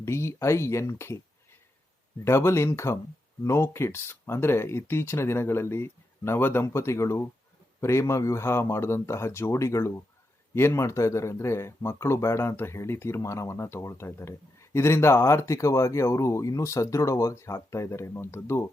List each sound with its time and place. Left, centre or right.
0.0 s speech: left
2.2 s speech: left